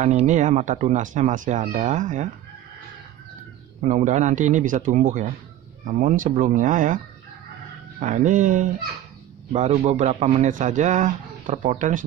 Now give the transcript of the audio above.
Ini ya, mata tunasnya masih ada ya. Mudah-mudahan nanti ini bisa tumbuh ya. Namun sebelumnya ya, nah ini baru beberapa menit saja terpoten.